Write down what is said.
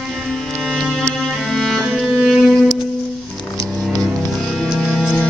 (no speech)